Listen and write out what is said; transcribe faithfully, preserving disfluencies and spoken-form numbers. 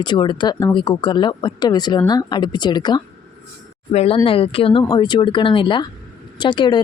ഒഴിച്ച് കൊടുത്ത് നമുക്ക് കുക്കറിൽ ഒറ്റ വിസിലൊന്ന് അടുപ്പിച്ചെടുക്കാം. വെള്ളം നികക്കിയൊന്നും ഒഴിച്ചു കൊടുക്കണമെന്നില്ല. ചക്കയുടെ.